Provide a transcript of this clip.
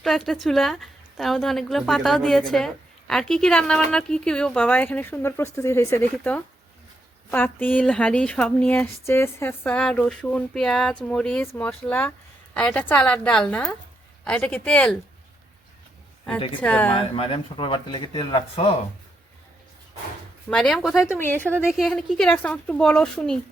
একটা চুলা, তার মধ্যে অনেকগুলো পাতাও দিয়েছে। আর কি কি রান্না বান্না কি কি, ও বাবা এখানে সুন্দর প্রস্তুতি হয়েছে দেখি তো। পাতিল হাঁড়ি সব নিয়ে আসছে, ছেঁচা, রসুন, পেঁয়াজ, মরিচ, মশলা, আর এটা চাল আর ডাল না, আর এটা কি তেল? আচ্ছা। মারিয়াম ছোট বাড়িতে লেগে তেল রাখছো? মারিয়াম কোথায় তুমি? এসে তো দেখি এখানে কি কি রাখছো, আমাকে একটু বলো শুনি।